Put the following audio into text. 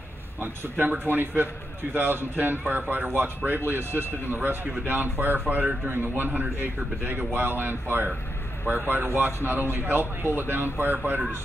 On September 25th, 2010, Firefighter Watts bravely assisted in the rescue of a downed firefighter during the 100-acre Bodega wildland fire. Firefighter Watts not only helped pull the downed firefighter to